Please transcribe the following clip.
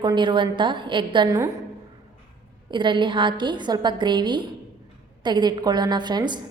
ಕೊಂಡಿರುವಂಥ ಎಗ್ಗನ್ನು ಇದರಲ್ಲಿ ಹಾಕಿ ಸ್ವಲ್ಪ gravy ತೆಗೆದಿಟ್ಕೊಳ್ಳೋಣ friends.